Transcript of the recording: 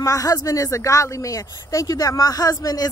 My husband is a godly man. Thank you that my husband is